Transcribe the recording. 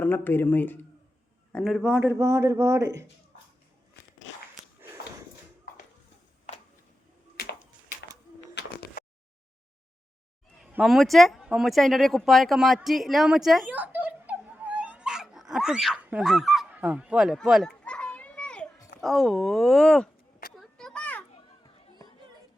പറഞ്ഞ പെരുമയിൽ അങ്ങനെ ഒരുപാട് ഒരുപാട് ഒരുപാട്. മമ്മൂച്ചേ, മമ്മൂച്ച അതിന്റെ ഇടയിൽ കുപ്പായൊക്കെ മാറ്റി ഇല്ലേ മമ്മൂച്ചേ? ആ പോലെ പോലെ. ഓ.